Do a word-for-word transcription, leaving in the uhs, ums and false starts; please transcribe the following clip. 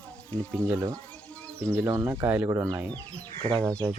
ఇన్ని పింజలు పింజలు ఉన్న కాయలు కూడా ఉన్నాయి. ఇక్కడ కాసాయి.